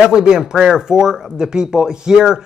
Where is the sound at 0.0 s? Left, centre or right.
Centre.